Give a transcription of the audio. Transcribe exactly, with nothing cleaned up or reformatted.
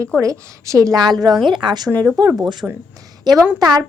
করে সেই লাল রঙের আসনের উপর বসুন এবং তার।